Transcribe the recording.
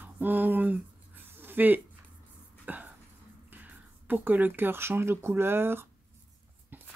On fait pour que le cœur change de couleur.